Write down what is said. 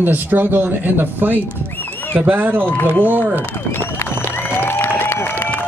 The struggle and the fight, the battle, the war.